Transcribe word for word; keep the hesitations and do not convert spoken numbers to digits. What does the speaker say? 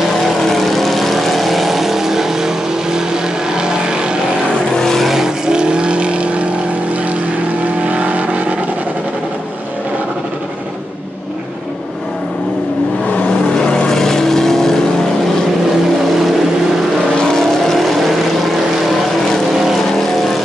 (no speech)